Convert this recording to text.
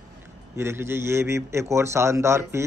ये देख लीजिए, ये भी एक और शानदार पीस।